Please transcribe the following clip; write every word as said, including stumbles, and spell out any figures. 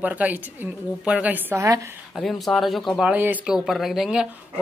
ऊपर का ऊपर का हिस्सा है। अभी हम सारा जो कबाड़ है ये इसके ऊपर रख देंगे।